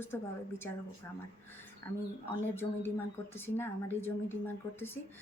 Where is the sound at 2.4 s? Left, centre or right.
Centre.